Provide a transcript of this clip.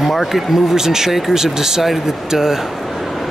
Market movers and shakers have decided that